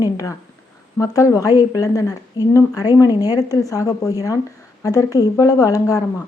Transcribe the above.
நின்றான். மக்கள் வாயைப் பிளந்தனர். இன்னும் அரை மணி நேரத்தில் சாகப் போகிறான். அதற்கு இவ்வளவு அலங்காரமா?